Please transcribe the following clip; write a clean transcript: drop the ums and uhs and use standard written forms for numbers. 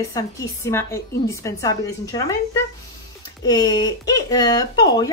Interessantissima e indispensabile sinceramente. E poi.